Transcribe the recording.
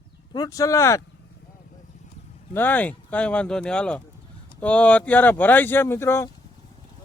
Fruit salad નહીં, કાંઈ વાંધો નહીં. હાલો, તો અત્યારે ભરાય છે મિત્રો.